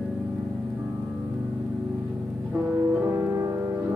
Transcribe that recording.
(no speech)